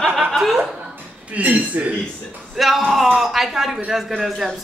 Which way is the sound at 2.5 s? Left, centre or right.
Centre.